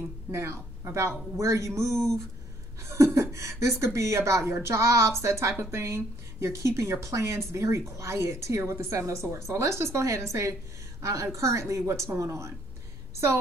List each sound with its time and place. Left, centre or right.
0.3 s a woman's voice: right